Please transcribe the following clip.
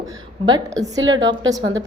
But சில doctors வந்து.